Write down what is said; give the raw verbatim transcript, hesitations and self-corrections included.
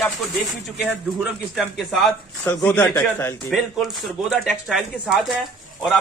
आपको देख भी चुके हैं दुहुरम की स्टैम्प के साथ, सरगोधा टेक्सटाइल की। बिल्कुल सरगोधा टेक्सटाइल के साथ है। और।